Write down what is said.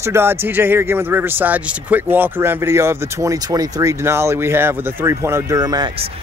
Mr. Dodd, TJ here again with Riverside. Just a quick walk around video of the 2023 Denali we have with the 3.0 Duramax.